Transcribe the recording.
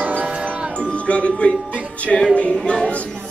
Who's got a great big cherry nose?